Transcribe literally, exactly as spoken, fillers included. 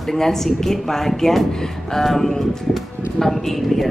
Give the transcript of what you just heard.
Dengan sikit bahagian um, um area.